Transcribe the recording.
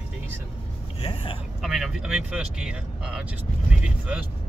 Decent. Yeah. I mean, I'm in first gear. I just leave it in first.